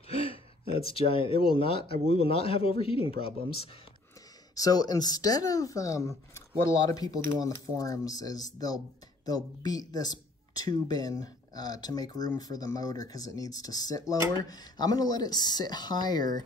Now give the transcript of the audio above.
That's giant. It will not, we will not have overheating problems. So instead of what a lot of people do on the forums is they'll beat this tube in to make room for the motor because it needs to sit lower. I'm going to let it sit higher.